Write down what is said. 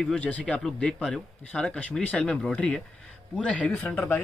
Viewers जैसे कि आप लोग देख पा रहे हो, ये सारा कश्मीरी स्टाइल में एम्ब्रॉयडरी है, पूरा हैवी फ्रंट और बैक।